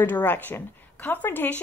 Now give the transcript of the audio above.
Direction. Confrontation.